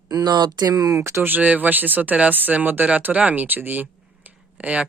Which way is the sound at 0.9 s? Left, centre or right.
Right.